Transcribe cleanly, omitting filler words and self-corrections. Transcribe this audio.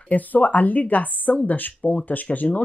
É só a ligação das pontas que a gente não